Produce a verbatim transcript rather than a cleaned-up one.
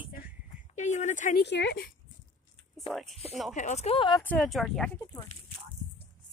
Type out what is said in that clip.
Yeah, you want a tiny carrot? He's like, no. Okay, let's go up to Georgie. I can get Georgie a shot.